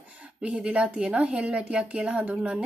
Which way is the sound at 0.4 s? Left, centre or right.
Right.